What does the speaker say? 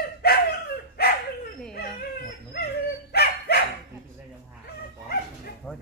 Để Một nút. Tí tự lên trong hàng không có. Thôi.